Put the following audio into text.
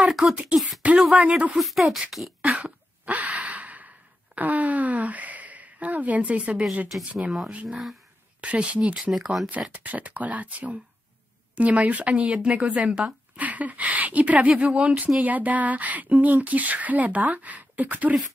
Charkot i spluwanie do chusteczki. Ach, a więcej sobie życzyć nie można. Prześliczny koncert przed kolacją. Nie ma już ani jednego zęba. I prawie wyłącznie jada miękisz chleba, który w